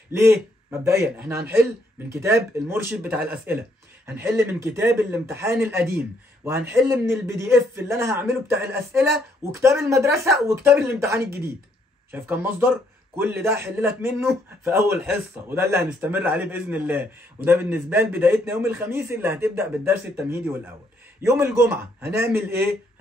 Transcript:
ليه؟ مبدئيا إحنا هنحل من كتاب المرشد بتاع الأسئلة، هنحل من كتاب الامتحان القديم، وهنحل من ال PDF اللي أنا هعمله بتاع الأسئلة، وكتاب المدرسة، وكتاب الامتحان الجديد. شايف كم مصدر؟ كل ده هحل لك منه في أول حصة، وده اللي هنستمر عليه بإذن الله. وده بالنسبة لبدايتنا يوم الخميس اللي هتبدا بالدرس التمهيدي والأول. يوم الجمعة هنعمل إيه؟